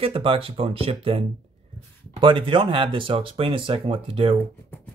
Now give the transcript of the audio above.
Get the box your phone shipped in. But if you don't have this, I'll explain in a second what to do.